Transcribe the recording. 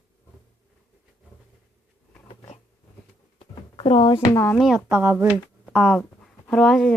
이렇게. 그러신 다음에 여기다가 바로 하시지.